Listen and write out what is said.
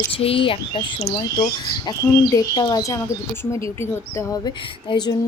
সেই 1টার সময়। তো এখন 1:30 বাজে, আমাকে 2টোর সময় ডিউটি ধরতে হবে, তাই জন্য।